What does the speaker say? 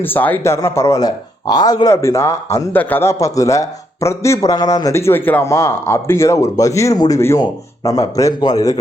ஆகிட்டாருன்னா பரவாயில்ல, ஆகலை அப்படின்னா அந்த கதாபாத்திரத்தில் பிரதீப் ரங்கநாதன் நடிக்க வைக்கலாமா அப்படிங்கிற ஒரு பகீர் முடிவையும் நம்ம பிரேம்குமார் எடுக்க.